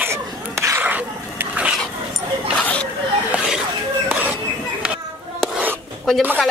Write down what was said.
கொஞ்சமாக.